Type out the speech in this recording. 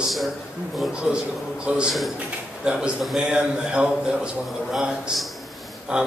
A little closer, a little closer. That was the man, the help, that was one of the rocks.